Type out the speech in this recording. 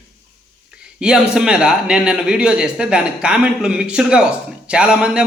ఈ అంశం మీద నేను నిన్న వీడియో చేస్తే దానికి కామెంట్లు మిక్స్డ్గా వస్తున్నాయి. చాలామంది.